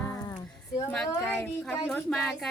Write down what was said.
เสือ มาไกลขับรถมาไกล